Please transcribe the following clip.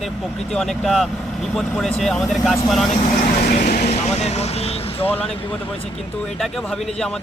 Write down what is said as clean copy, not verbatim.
প্রকৃতি অনেকটা বিপদ পড়েছে, আমাদের গাছপালা অনেক বিপদে পড়েছে, আমাদের নদী জল অনেক বিপদে পড়েছে, কিন্তু এটাকেও ভাবিনি যে আমাদের।